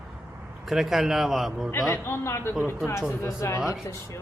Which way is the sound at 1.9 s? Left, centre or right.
Left.